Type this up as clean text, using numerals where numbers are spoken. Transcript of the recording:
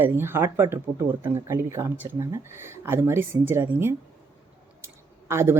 Hot water போட்டு ஒருத்தங்க கழுவி காமிச்சிருந்தாங்க. அது மாதிரி செஞ்சிடாதீங்க. அது.